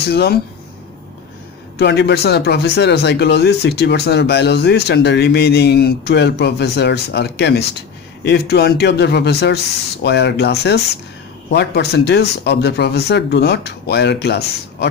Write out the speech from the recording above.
20% are professor are psychologists, 60% are biologists, and the remaining 12 professors are chemists. If 20 of the professors wear glasses, what percentage of the professor do not wear glass?